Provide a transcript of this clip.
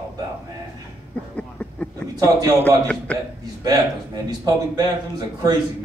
About, man. Let me talk to y'all about these bathrooms, man. These public bathrooms are crazy, man.